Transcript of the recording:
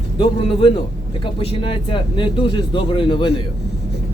Добру новину, яка починається не дуже з доброю новиною.